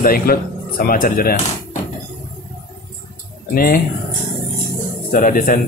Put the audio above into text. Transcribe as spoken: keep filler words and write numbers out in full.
Udah include sama chargernya. Ini secara desain.